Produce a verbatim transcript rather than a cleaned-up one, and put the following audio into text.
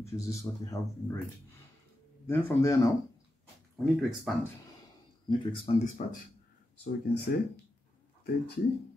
Which is this what we have in red. Then from there now, we need to expand. We need to expand this part. So we can say thirty.